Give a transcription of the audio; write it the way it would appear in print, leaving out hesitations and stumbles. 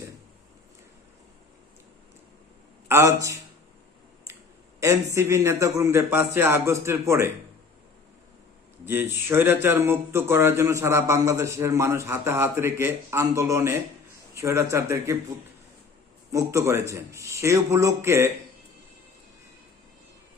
আজ এনসিপি নেতাকর্মীদের 5ই আগস্টের পরে যে স্বৈরাচার মুক্ত করার জন্য সারা বাংলাদেশের মানুষ হাতে হাত রেখে আন্দোলনে স্বৈরাচারদেরকে মুক্ত করেছেন, সেই উপলক্ষে।